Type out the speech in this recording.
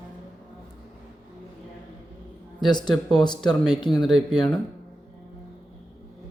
Just poster making എന്ന് type ചെയ്യാണ്.